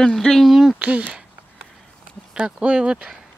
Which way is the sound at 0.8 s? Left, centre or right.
Centre.